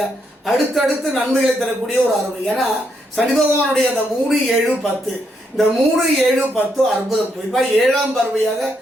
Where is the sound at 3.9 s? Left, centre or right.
Centre.